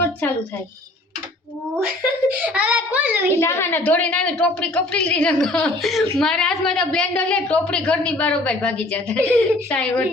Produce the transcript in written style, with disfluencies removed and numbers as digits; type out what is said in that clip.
જ ચાલુ થાય. હવે કોણ? એ દાહાના ધોડીને આવી ટોપડી કપડી લીધી, મારા હાથમાં તો બ્લેન્ડર લે, ટોપડી ઘરની બારોબાર ભાગી જતા સાઈ.